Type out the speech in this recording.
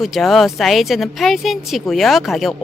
죠. 사이즈는 8cm고요. 가격.